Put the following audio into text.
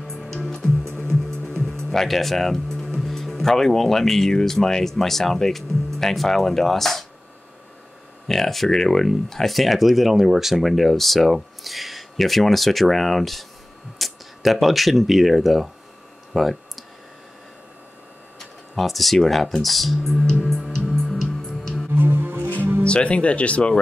Back to FM. Probably won't let me use my sound bank file in DOS. Yeah, I figured it wouldn't. I believe that only works in Windows, so you know, if you want to switch around, that bug shouldn't be there though, but I'll have to see what happens. So I think that just about